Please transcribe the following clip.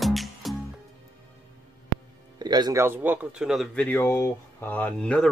Hey guys and gals, welcome to another video, another